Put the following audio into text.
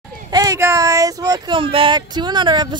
Hey guys, welcome back to another episode.